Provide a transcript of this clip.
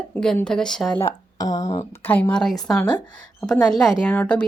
ഗന്ധകശാല കൈമ റൈസാണ്. അപ്പോൾ നല്ല അരിയാണ് കേട്ടോ.